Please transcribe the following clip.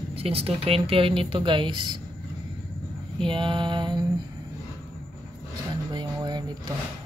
Since 220 rin ito guys. Yan. Saan ba yung wire nito?